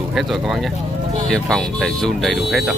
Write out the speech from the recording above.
Đủ hết rồi các bác nhé. Tiêm phòng tẩy giun đầy đủ hết rồi.